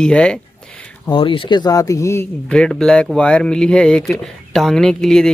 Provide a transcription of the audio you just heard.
है। और इसके साथ ही red black wire मिली है एक टांगने के लिए।